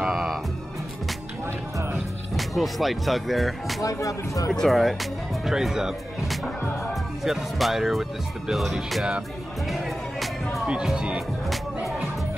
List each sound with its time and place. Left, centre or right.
0.0 s music: centre
2.3 s speech: centre
3.8 s speech: left
4.5 s speech: centre
9.7 s music: centre
10.7 s speech: centre
11.4 s music: centre